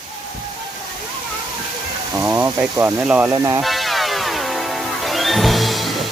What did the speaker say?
อ๋อ ไปก่อนไม่รอแล้วนะ